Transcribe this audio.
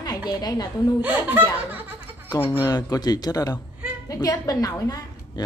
Này về đây là tôi nuôi tới bây giờ. Con của chị chết ở đâu? Nó chết bên nội nó. Dạ.